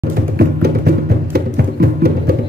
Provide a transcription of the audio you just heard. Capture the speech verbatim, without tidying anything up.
(no speech)